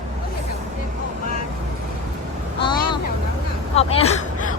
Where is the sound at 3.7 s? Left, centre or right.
Centre.